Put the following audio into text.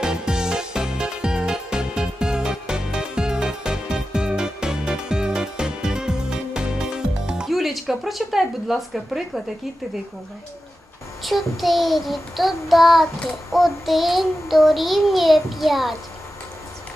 Юлічка, прочитай, будь ласка, приклад, який ти виклала. 4 додати 1 дорівнює 5.